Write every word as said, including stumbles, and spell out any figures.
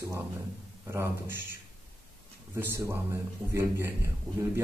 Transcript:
Wysyłamy radość, wysyłamy uwielbienie. Uwielbiamy.